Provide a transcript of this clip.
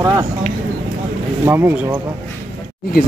Ma mung jawaba?